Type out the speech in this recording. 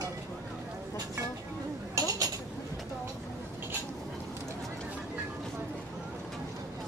Tak co?